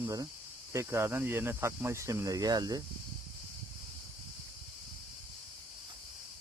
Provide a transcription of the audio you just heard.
Bunların tekrardan yerine takma işlemine geldi.